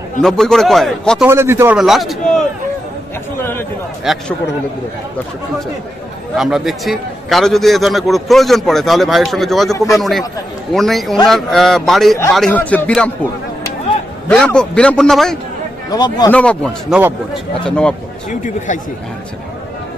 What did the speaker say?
90 করে কয়। কত হলে দিতে পারবেন লাস্ট? 100 করে হলে দিবে। দর্শক শুনছেন, আমরা দেখছি কারো যদি এ ধরনের গরু প্রয়োজন পড়ে তাহলে ভাইয়ের সঙ্গে যোগাযোগ করবেন। উনি ওনার বাড়ি হচ্ছে বিরামপুর। বিরামপুর, বিরামপুর না ভাই? নবাবগঞ্জ। নবাবগঞ্জ। আচ্ছা, নবাবগঞ্জ। ইউটিউবে খাইছি। আচ্ছা।